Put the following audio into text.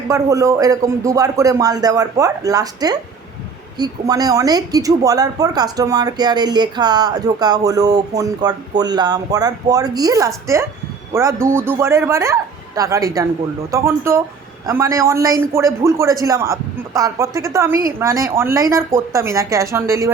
একবার হলো এরকম দুবার করে মাল দেওয়ার পর লাস্টে কি মানে অনেক কিছু বলার পর কাস্টমার কেয়ারে লেখা ঝোকা হলো, ফোন করলাম, করার পর গিয়ে লাস্টে ওরা দুবারের বারে টাকা রিটার্ন করলো। তখন তো মানে অনলাইন করে ভুল করেছিলাম। তারপর থেকে তো আমি মানে অনলাইন আর করতামই না, cash on delivery.